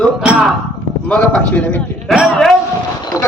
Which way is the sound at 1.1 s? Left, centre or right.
Centre.